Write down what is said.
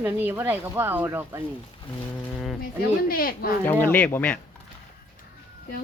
อันนี้บ่ได้ก็บ่เอาดอกอันนี้ แม่เสียเงินเด็กบ่ จะเอาเงินเลขบ่แม่